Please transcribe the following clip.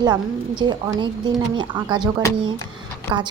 যে অনেক দিন আমি আঁকাঝোঁকা নিয়ে কাজ।